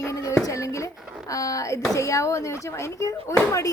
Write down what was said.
ഇങ്ങനെ ചോദിച്ചു, അല്ലെങ്കിൽ ഇത് ചെയ്യാവോ എന്ന് ചോദിച്ചാൽ എനിക്ക് ഒരു മടി.